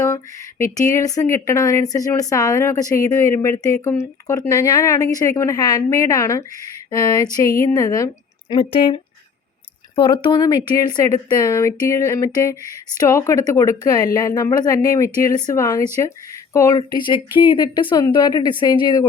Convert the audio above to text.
മെറ്റീരിയൽസും കിട്ടണം. അതിനനുസരിച്ച് നമ്മൾ സാധനമൊക്കെ ചെയ്ത് വരുമ്പോഴത്തേക്കും കുറച്ച്, ഞാനാണെങ്കിൽ ശരിക്കും പറഞ്ഞാൽ ഹാൻഡ് മെയ്ഡാണ് ചെയ്യുന്നത്. മറ്റേ പുറത്തുനിന്ന് മെറ്റീരിയൽസ് എടുത്ത്, മെറ്റീരിയൽ മറ്റേ സ്റ്റോക്ക് എടുത്ത് കൊടുക്കുകയല്ല, നമ്മൾ തന്നെ മെറ്റീരിയൽസ് വാങ്ങിച്ച് ക്വാളിറ്റി ചെക്ക് ചെയ്തിട്ട് സ്വന്തമായിട്ട് ഡിസൈൻ ചെയ്ത്.